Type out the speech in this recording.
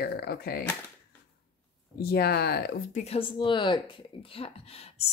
Okay. Yeah, because look,